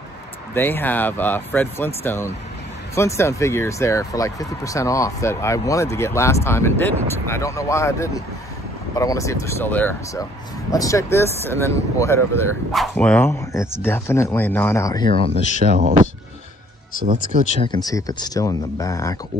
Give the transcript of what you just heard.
They have Fred Flintstone figures there for like 50% off that I wanted to get last time and didn't. And I don't know why I didn't, but I want to see if they're still there. So let's check this and then we'll head over there. Well, it's definitely not out here on the shelves. So let's go check and see if it's still in the back.